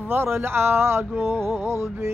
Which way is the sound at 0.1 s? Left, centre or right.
Right.